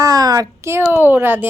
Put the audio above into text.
আর কেউ।